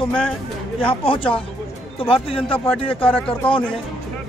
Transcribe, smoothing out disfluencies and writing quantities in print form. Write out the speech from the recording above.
तो मैं यहाँ पहुँचा तो भारतीय जनता पार्टी के कार्यकर्ताओं ने।